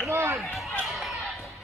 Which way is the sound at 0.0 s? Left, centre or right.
Right.